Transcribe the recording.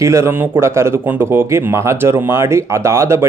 ವಕೀಲರನ್ನು ಕೂಡ ಕರೆದುಕೊಂಡು ಹೋಗಿ ಮಹಜರು ಮಾಡಿ ಅದಾದ.